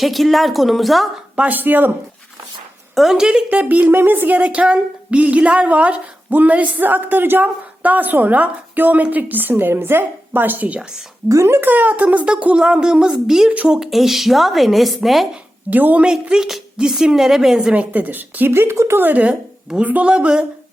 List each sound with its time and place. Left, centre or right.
0.0 s a woman's voice: centre
1.4 s speech: right
2.9 s a woman's voice: centre
3.2 s speech: centre
3.7 s a woman's voice: right; by 15.3 s centre
15.7 s a woman's voice: right
16.3 s speech: centre
17.7 s speech: right
18.9 s a woman's voice: right
19.3 s a woman's voice: centre